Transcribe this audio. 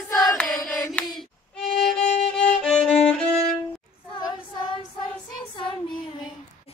Sol, ré, ré, mi. Sol, sol, sol, si, sol, mi, ré.